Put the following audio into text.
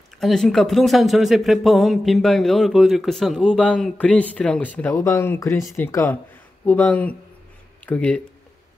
안녕하십니까. 부동산 전세 플랫폼 빈방입니다. 오늘 보여드릴 것은 우방 그린시티라는 것입니다. 우방 그린시티니까 우방 거기.